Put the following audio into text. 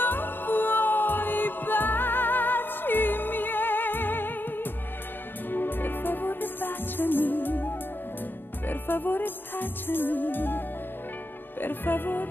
Non vuoi i baci miei? Per favore baciami, per favore baciami, per favore.